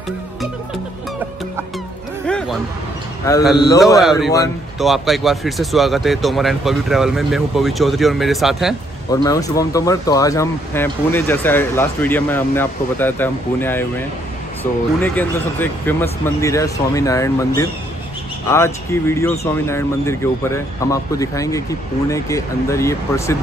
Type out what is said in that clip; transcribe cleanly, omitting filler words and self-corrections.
Hello everyone, तो आपका एक बार फिर से स्वागत है तोमर and Pavi travel में। मैं हूं पवी चौधरी और मेरे साथ हैं और मैं हूं शुभम तोमर। तो आज हम हैं पुणे। जैसे लास्ट वीडियो में हमने आपको बताया था हम पुणे आए हुए हैं। सो पुणे के अंदर सबसे एक फेमस मंदिर है स्वामी नारायण मंदिर। आज की वीडियो स्वामी नारायण मंदिर के ऊपर है। हम आपको दिखाएंगे कि पुणे के अंदर ये प्रसिद्ध